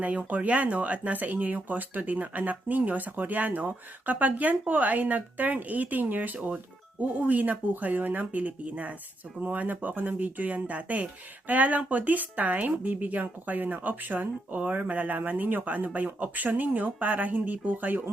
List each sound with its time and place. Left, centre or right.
0.0 s speech: right